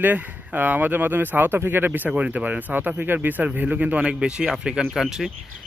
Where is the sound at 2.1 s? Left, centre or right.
Right; by 5.3 s centre.